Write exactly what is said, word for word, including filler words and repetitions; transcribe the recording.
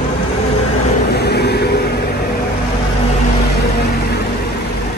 (no speech)